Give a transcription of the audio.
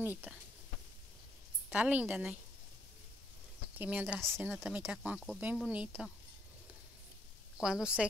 Bonita. Tá linda, né? Aqui minha dracena também tá com uma cor bem bonita, ó. Quando